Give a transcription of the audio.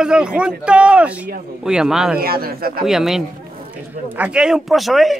Los dos juntos. Uy, a madre. Uy, amén. Aquí hay un pozo, ¿eh?